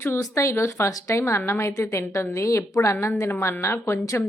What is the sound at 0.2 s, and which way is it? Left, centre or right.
A woman's voice, left.